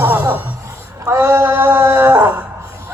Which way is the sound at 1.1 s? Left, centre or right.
Right.